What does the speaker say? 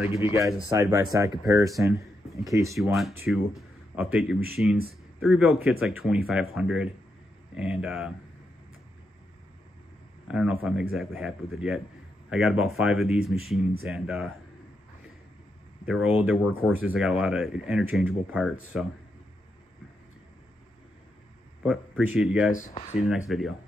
I give you guys a side-by-side comparison in case you want to update your machines. The rebuild kit's like $2,500, and I don't know if I'm exactly happy with it yet. I got about 5 of these machines, and they're old, they're workhorses. I got a lot of interchangeable parts, so. But appreciate you guys. See you in the next video.